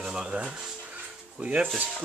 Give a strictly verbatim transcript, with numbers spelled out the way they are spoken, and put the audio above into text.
Like that. Well, you have this.